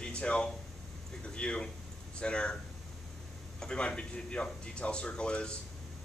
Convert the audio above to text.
Detail, pick the view, center, how big my detail circle is.